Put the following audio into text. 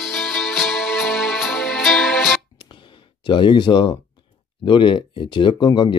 자, 여기서 노래 저작권 관계.